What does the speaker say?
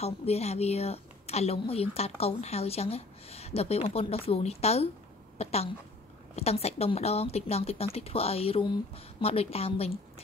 ធំវាថាវាអាឡុងយើងកើតកូនហើយអញ្ចឹងដល់ពេលបងប្អូនដុសសាប៊ូនេះទៅបតឹងសាច់ដុំម្ដងតិចម្ដងតិចម្ដងតិចធ្វើឲ្យរួមមកដូចដើមវិញ។